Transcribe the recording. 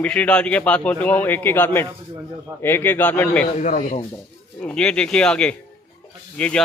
मिश्री लाल जी के पास पहुंचूंगा हूँ, एक ही गारमेंट में। इधर आओ, दिखाऊं इधर। ये देखिए आगे ये जा।